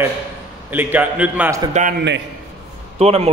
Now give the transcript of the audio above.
Eli nyt mä sitten tänne, tuonne mulla.